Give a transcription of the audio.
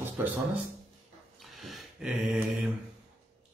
Personas.